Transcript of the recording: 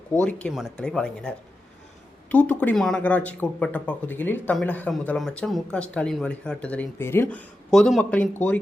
கோரிக்கை மனுக்களை வழங்கினர். தூத்துக்குடி மாநகராட்சிக்கு உட்பட்ட பகுதிகளில் தமிழக முதலமைச்சர் மு.க. ஸ்டாலின் வழிகாட்டுதலின் பேரில் பொதுமக்களின் கோரிக்கை.